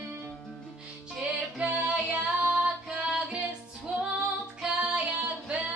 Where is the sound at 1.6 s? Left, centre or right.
Centre.